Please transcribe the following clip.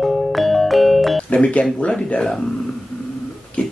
Demikian pula di dalam